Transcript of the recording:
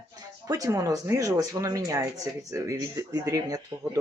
Потім воно знижилось, воно міняється від рівня твого.